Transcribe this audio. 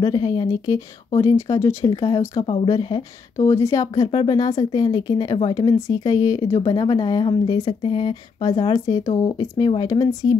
है, यानी कि ऑरेंज का जो छिलका है उसका पाउडर है, तो जिसे आप घर पर बना सकते हैं, लेकिन विटामिन सी का ये जो बना बनाया हम ले सकते हैं बाज़ार से। तो इसमें विटामिन सी।